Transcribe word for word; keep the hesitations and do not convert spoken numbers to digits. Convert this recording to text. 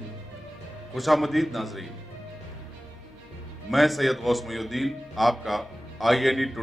खुशामदीद नाजरीन, मैं सैयद गौस मोहिउद्दीन आपका I N E.